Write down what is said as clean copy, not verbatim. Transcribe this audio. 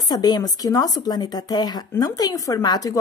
Sabemos que o nosso planeta Terra não tem o formato igual